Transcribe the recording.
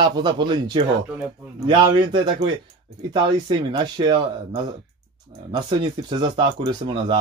Poznat podle ničeho. Já to nepoznám. Já vím, to je takový, v Itálii jsem ji našel na silnici přes zastávku, kde jsem byl na